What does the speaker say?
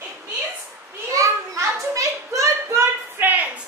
It means we have to make good, good friends.